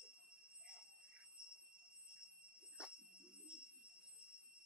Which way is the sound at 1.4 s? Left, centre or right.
Centre.